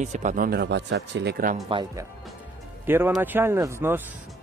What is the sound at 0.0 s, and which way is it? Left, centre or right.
Speech, right.